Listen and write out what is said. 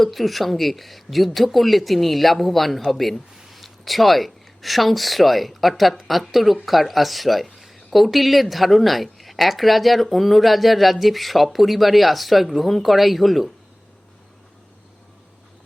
শত্রুর সঙ্গে যুদ্ধ করলে তিনি লাভবান হবেন। 6. সংশ্রয় অর্থাৎ আত্মরক্ষার আশ্রয়। কৌটিল্যের ধারণায় এক রাজার অন্য রাজার রাজ্যে সপরিবারে আশ্রয় গ্রহণ করাই হল।